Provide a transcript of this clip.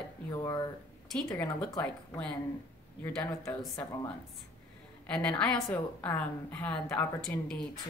Your teeth are going to look like when you're done with those several months. And then I also had the opportunity to